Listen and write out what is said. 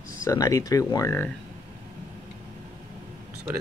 So 93 Warner. That's what it